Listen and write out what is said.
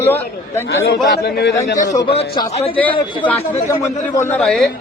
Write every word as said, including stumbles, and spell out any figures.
त्यांच्यासोबत त्यांच्यासोबत शासनाचे शासनाचे मंत्री बोलणार आहे.